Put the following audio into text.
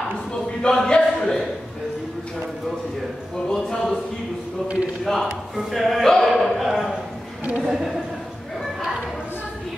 It was supposed to be done yesterday. The keepers haven't built it yet. Well, go tell those keepers to go finish it up. Okay. Go! Rumor has it one of those